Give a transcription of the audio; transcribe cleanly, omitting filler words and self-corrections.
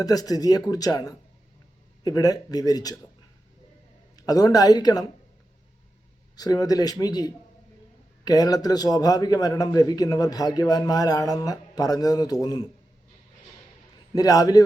ഇന്നത്തെ സ്ഥിതിയെക്കുറിച്ചാണ് ഇവിടെ വിവരിച്ചത്. അതുകൊണ്ടായിരിക്കണം ശ്രീമതി ലക്ഷ്മിജി കേരളത്തിൽ സ്വാഭാവിക മരണം ലഭിക്കുന്നവർ ഭാഗ്യവാന്മാരാണെന്ന് പറഞ്ഞതെന്ന് തോന്നുന്നു. ഇന്ന് രാവിലെ.